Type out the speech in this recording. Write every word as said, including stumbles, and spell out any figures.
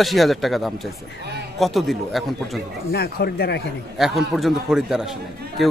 আশি হাজার টাকা দাম চাইছে। কত দিল এখন পর্যন্ত দাম? না, খরিদ্দার আসেনি। এখন পর্যন্ত খরিদ্দার আসে নাই কেউ।